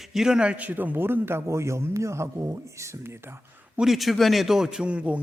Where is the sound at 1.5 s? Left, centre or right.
Right.